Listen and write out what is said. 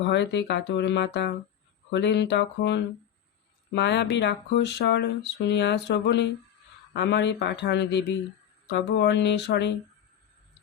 ভয়েতে কাতর মাতা হলেন তখন। মায়াবী রাক্ষসস্বর শুনিয়া শ্রবণে, আমারে পাঠান দেবী তব অন্বেষণে।